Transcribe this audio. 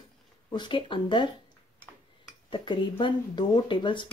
उसके अंदर तकरीबन 2 टेबल।